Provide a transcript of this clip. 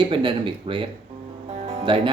เป็น Dynamic Red Dyna